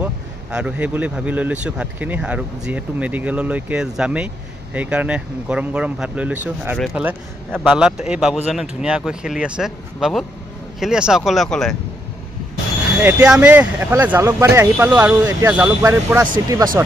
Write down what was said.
আৰু সেই বুলি ভাবি লৈ লৈছোঁ ভাতখিনি। আৰু যিহেতু মেডিকেললৈকে যামেই, সেইকাৰণে গৰম গৰম ভাত লৈ লৈছোঁ। আৰু এইফালে বালাত এই বাবুজনে ধুনীয়াকৈ খেলি আছে। বাবু খেলি আছে অকলে অকলে। এতিয়া আমি এফালে জালুকবাৰী আহি পালোঁ আৰু এতিয়া জালুকবাৰীৰ পৰা চিটি বাছত।